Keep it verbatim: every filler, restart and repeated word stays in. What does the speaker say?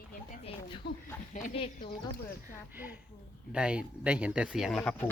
เห็นแต่ เลขตรงเลขตรงก็เบิกทรัพย์เลยปู่ ได้ได้เห็นแต่เสียงแล้วครับปู่